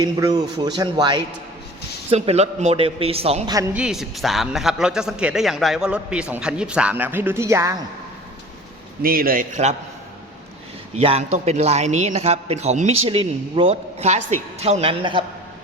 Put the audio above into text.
Blue Fusion White ซึ่งเป็นรถโมเดลปี 2023 นะครับ เราจะสังเกตได้อย่างไรว่ารถปี 2023 นะครับ ให้ดูที่ยาง นี่เลยครับ ยางต้องเป็นลายนี้นะครับ เป็นของ Michelin Road Classic เท่านั้นนะครับ